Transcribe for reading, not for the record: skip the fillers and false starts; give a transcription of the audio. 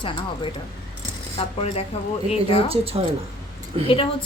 আনা হবে এটা। তারপরে দেখাবো এটা হচ্ছে 6 আনা। এটা হচ্ছে।